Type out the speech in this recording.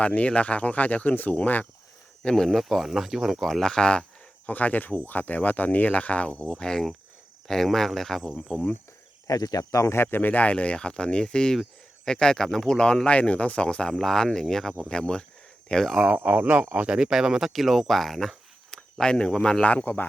วันนี้ราคาค่อนข้างจะขึ้นสูงมาก ไม่เหมือนเมื่อก่อนเนาะยุคก่อนๆราคาค่อนข้างจะถูกครับ แต่ว่าตอนนี้ราคาโอ้โหแพงแพงมากเลยครับผมแทบจะจับต้องแทบจะไม่ได้เลยครับ ตอนนี้ที่ใกล้ๆกับน้ำพุร้อนไร่หนึ่งต้อง2-3 ล้านอย่างเงี้ยครับผมแถวเมืองแถวออกนอกออกจากนี้ไปประมาณสักกิโลกว่านะ ไร่หนึ่งประมาณล้านกว่าบาท